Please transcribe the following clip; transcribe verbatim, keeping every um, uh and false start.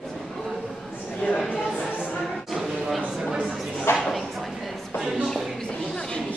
Things like this, because if you actually.